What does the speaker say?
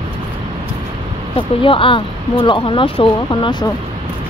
Tao cứ do à, mua lọ họ nó số.